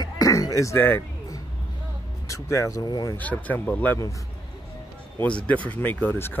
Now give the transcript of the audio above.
Is that 2001, September 11th was the difference maker of this country.